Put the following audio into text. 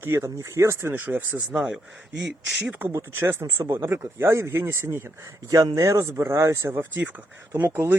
Я там не вхерственний, що я все знаю. І чітко бути чесним з собою. Наприклад, я Євгеній Сінігін, я не розбираюся в автівках. Тому коли